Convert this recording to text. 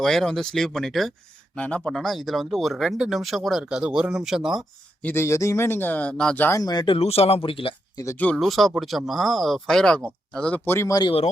ஒயரை வந்து ஸ்லீவ் பண்ணிவிட்டு நான் என்ன பண்ணேன்னா, இதில் வந்துட்டு ஒரு 2 நிமிஷம் கூட இருக்காது, 1 நிமிஷம் தான். இது எதையுமே நீங்கள் நான் ஜாயின் பண்ணிவிட்டு லூஸாலாம் பிடிக்கல. இதை லூஸாக பிடிச்சோம்னா ஃபயர் ஆகும், அதாவது பொறி மாதிரி வரும்.